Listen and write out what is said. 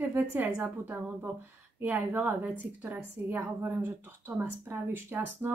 Tie veci aj zabúdam, lebo je aj veľa vecí, ktoré si ja hovorím, že toto ma spraví šťastnou.